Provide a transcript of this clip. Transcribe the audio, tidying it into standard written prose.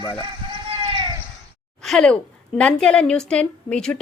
బాధ. Hello, Nandyal news 10 మీ చుట్టూ.